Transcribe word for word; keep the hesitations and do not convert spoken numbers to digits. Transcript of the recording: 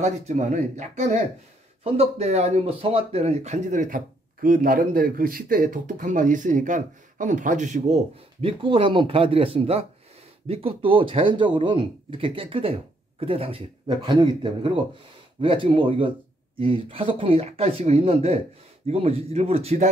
가지 있지만은 약간의 선덕대 아니면 뭐 성화 때는 간지들이 다 그 나름대로 그 시대에 독특한 맛이 있으니까 한번 봐주시고, 밑굽을 한번 봐드리겠습니다. 밑굽도 자연적으로는 이렇게 깨끗해요. 그때 당시. 왜? 관역이기 때문에. 그리고 우리가 지금 뭐 이거 이 화석콩이 약간씩은 있는데 이거 뭐 일부러 지단.